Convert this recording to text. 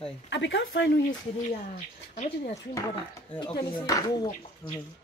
I be come find you yesterday, yeah. I went to your twin brother. He tell me say you go work.